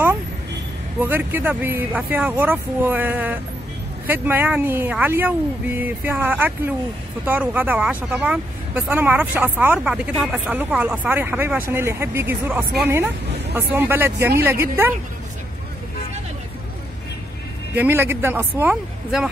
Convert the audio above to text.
وغير كده بيبقى فيها غرف وخدمه يعني عالية، وفيها اكل وفطار وغدا وعشاء طبعا. بس أنا ما أعرفش أسعار، بعد كده هبقى أسألكم على الأسعار يا حبايبي عشان اللي يحب يجي يزور اسوان. هنا اسوان بلد جميلة جدا، جميلة جدا اسوان زي ما.